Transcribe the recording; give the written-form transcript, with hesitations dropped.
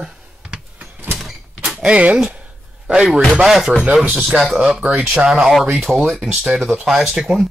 And a rear bathroom. Notice it's got the upgrade China RV toilet instead of the plastic one.